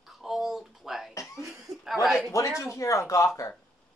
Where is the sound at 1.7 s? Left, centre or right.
Right.